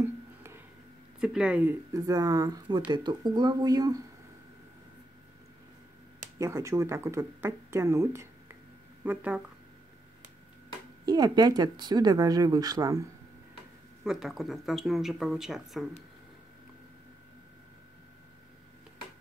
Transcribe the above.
Цепляю за вот эту угловую. Я хочу вот так вот подтянуть. Вот так. И опять отсюда же вышла. Вот так у нас должно уже получаться.